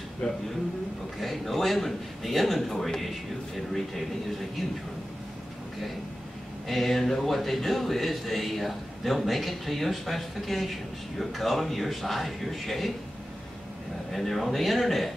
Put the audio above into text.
Yeah. Okay, no the inventory issue in retailing is a huge one. Okay, and what they do is they'll make it to your specifications, your color, your size, your shape, and they're on the internet.